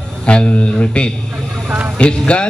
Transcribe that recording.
I'll repeat. If God